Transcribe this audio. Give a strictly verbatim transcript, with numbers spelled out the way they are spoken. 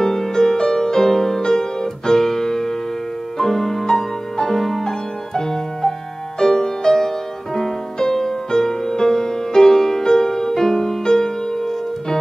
(no speech)